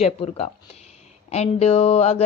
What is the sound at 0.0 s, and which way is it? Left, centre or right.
Speech, left.